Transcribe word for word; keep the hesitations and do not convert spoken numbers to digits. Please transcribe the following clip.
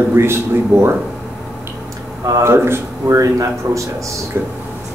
Recently more? Uh, Clerks? We're in that process. Okay.